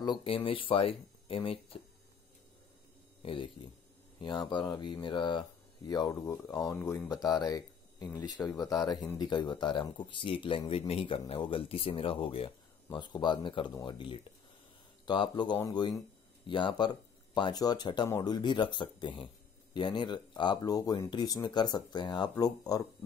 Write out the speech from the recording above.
लोग MH5 MH, ये देखिए यहाँ पर अभी मेरा ये out on going बता रहा है, इंग्लिश का भी बता रहा है, हिंदी का भी बता रहा है। हमको किसी एक लैंग्वेज में ही करना है, वो गलती से मेरा हो गया, मैं उसको बाद में कर दूंगा डिलीट। तो आप लोग ऑन गोइंग यहाँ पर पांचवा और छठा मॉड्यूल भी रख सकते हैं, यानी आप लोगों को एंट्री इसमें कर सकते हैं आप लोग। और।